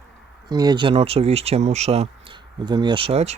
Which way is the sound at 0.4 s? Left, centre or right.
Centre.